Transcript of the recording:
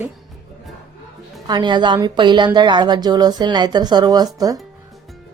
आणि आज आम्ही पहिल्यांदा डाळ भात जेवलो असेल, नाहीतर सर्व असतं.